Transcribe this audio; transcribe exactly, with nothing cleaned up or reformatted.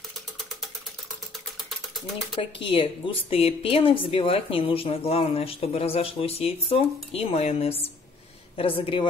Ни в какие густые пены взбивать не нужно. Главное, чтобы разошлось яйцо и майонез. Разогреваем.